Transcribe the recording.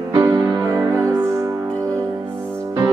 Remember us this.